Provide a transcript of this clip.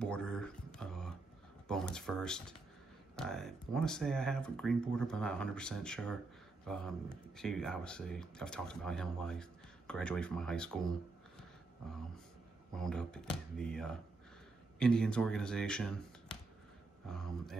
Border, Bowman's First. I want to say I have a green border, but I'm not 100% sure. He obviously, I've talked about him a lot. He graduated from my high school, wound up in the Indians organization.